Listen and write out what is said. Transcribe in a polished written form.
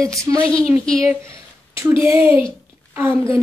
It's Maheem here. Today I'm gonna